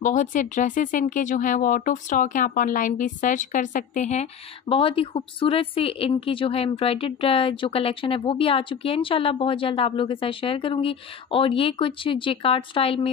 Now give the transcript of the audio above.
बहुत से ड्रेसेस इनके जो हैं वो out of stock हैं, आप ऑनलाइन भी सर्च कर सकते हैं। बहुत ही खूबसूरत सी इनकी जो है एम्ब्रॉयडर्ड जो कलेक्शन है वो भी आ चुकी है। इंशाल्लाह बहुत जल्द आप लोगों के साथ शेयर करूँगी। और ये कुछ जेकार्ड स्टाइल में।